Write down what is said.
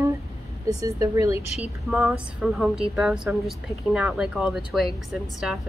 This is the really cheap moss from Home Depot, so I'm just picking out like all the twigs and stuff.